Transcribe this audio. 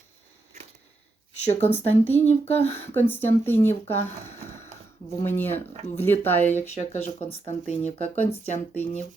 Що Константинівка, бо мені влітає, якщо я кажу Константинівка, Константинівка.